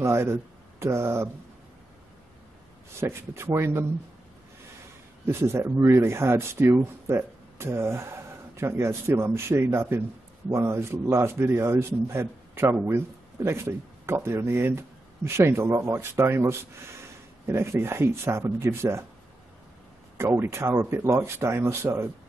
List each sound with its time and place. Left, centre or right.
0.0 s speech: right
3.0 s speech: right
5.2 s speech: right
20.2 s speech: right